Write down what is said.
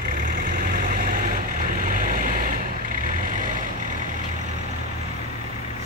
(no speech)